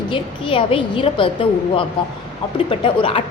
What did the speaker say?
இயற்கையாகவே ஈரப்பதத்தை உருவாக்கும். அப்படிப்பட்ட ஒரு.